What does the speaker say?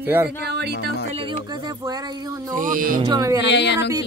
Que ahorita usted le dijo que se fuera y dijo, no, yo me hubiera ido rapidito.